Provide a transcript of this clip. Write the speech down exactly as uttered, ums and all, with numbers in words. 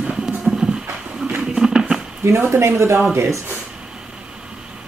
You know what the name of the dog is?